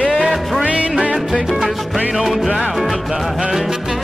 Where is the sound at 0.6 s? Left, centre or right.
Right.